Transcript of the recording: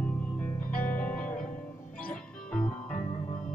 (no speech)